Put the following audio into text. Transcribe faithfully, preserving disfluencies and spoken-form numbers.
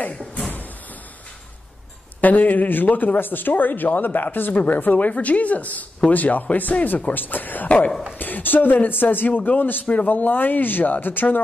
And then you look at the rest of the story, John the Baptist is preparing for the way for Jesus, who is Yahweh saves, of course. All right. So then it says he will go in the spirit of Elijah to turn their